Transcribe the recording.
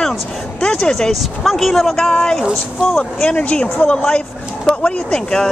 This is a spunky little guy who's full of energy and full of life. But what do you think?